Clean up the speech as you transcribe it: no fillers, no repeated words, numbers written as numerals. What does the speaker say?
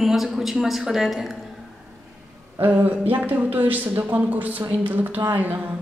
Музику вчимось ходити. Як ти готуєшся до конкурсу інтелектуального?